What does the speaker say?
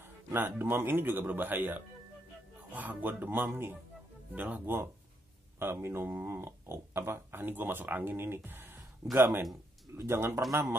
Nah, demam ini juga berbahaya. Wah, gue demam nih, udahlah gue minum oh, apa, ah, ini gue masuk angin ini. Enggak, men, jangan pernah.